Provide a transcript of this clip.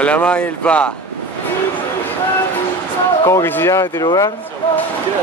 La y el Pa. ¿Cómo que se llama este lugar?